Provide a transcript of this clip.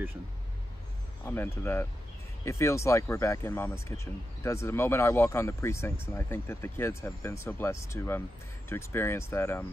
Amen to that. It feels like we're back in Mama's kitchen. It does the moment I walk on the precincts, and I think that the kids have been so blessed to experience that.